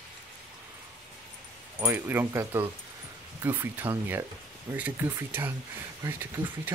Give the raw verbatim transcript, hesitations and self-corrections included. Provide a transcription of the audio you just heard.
Wait, we don't got the goofy tongue yet. Where's the goofy tongue? Where's the goofy tongue?